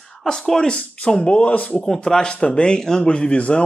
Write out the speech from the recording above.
As cores são boas, o contraste também, ângulos de visão.